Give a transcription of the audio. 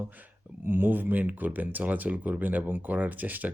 Movement করবেন, চলাচল করবেন এবং করার চেষ্টা।